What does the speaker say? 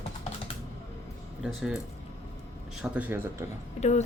এটা আছে 87,000 টাকা। এটা।